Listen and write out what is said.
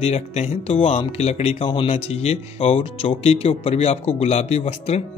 रखते हैं तो वो आम की लकड़ी का होना चाहिए और चौकी के ऊपर भी आपको गुलाबी वस्त्र।